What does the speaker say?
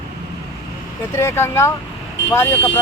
వ్యతిరేకంగా వారి యొక్క.